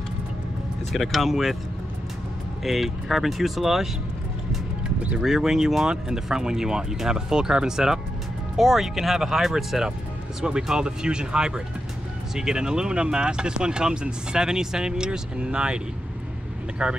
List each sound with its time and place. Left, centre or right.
0.9 s speech: centre
2.6 s speech: centre
5.2 s speech: centre
10.4 s speech: centre
16.8 s speech: right